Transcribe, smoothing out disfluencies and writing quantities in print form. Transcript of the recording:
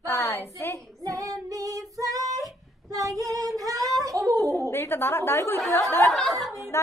5, 6. Let me fly, flying high. 어머. 네, 일단 날고 있고요.